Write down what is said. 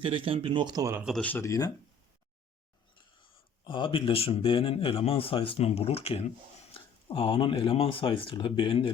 Gereken bir nokta var arkadaşlar yine. A birleşim B'nin eleman sayısını bulurken A'nın eleman sayısıyla B'nin